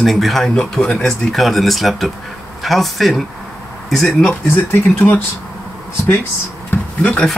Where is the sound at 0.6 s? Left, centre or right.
Centre.